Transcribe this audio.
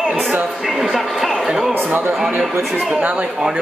And stuff, and some other audio glitches, but not like audio.